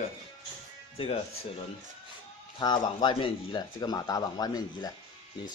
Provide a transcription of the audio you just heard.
这个齿轮它往外面移了，这个马达往外面移了，你。